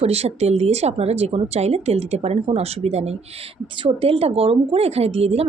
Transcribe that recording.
সরিষার তেল দিয়েছি, আপনারা যে কোনো চাইলে তেল দিতে পারেন, কোনো অসুবিধা নেই। তেলটা গরম করে এখানে দিয়ে দিলাম।